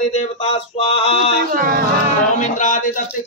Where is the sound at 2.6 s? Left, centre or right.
Left.